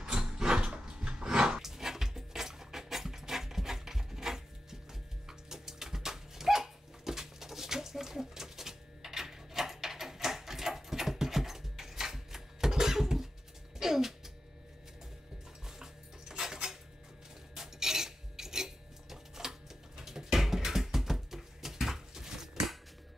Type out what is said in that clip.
Good. Good, good, good.